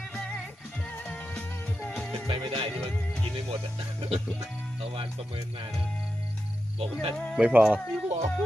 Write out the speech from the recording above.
เป็นไปไม่ได้ที่ว่ากินไม่หมดอ่ะ เอาวานประเมินมานะ บอกว่า ไม่พอ ไม่พอ